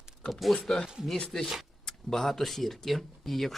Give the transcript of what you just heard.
Капуста містить багато сірки. І якщо